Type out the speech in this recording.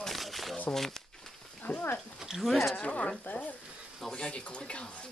Someone. I want that. No, we gotta get going.